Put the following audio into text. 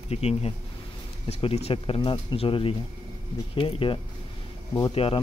Picking है, इसको recheck करना ज़रूरी है। देखिए ये बहुत ही आराम।